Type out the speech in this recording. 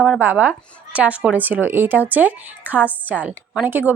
আমার বাবা চাষ করেছিল। এইটা হচ্ছে খাস চাল। অনেকে।